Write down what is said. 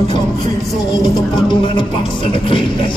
Concrete floor with a bundle and a box and a crate.